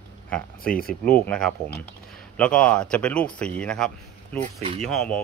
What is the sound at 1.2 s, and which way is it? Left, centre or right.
Speech, centre.